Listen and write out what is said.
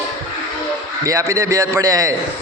બે આપી દે, બે જ પડ્યા હે.